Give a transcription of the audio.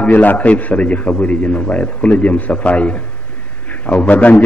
بلا کیف سره دې خبرې دي، نو باید خوله دې هم صفا وي او بدن.